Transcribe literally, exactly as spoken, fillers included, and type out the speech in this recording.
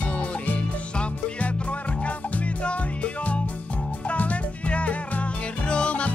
San Pietro er Campidoglio, da lettiera. Che Roma.